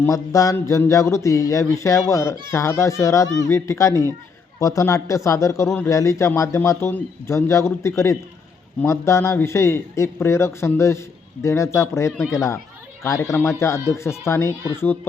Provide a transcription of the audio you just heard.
मतदान जनजागृती या विषयावर शहादा शहरात विविध ठिकाणी पथनाट्य सादर करून रॅलीच्या माध्यमातून जनजागृती करीत मतदानाविषयी एक प्रेरक संदेश देण्याचा प्रयत्न केला. कार्यक्रमाच्या अध्यक्षस्थानी कृषी उत्पन्न.